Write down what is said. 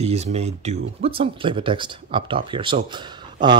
These may do, with some flavor text up top here. So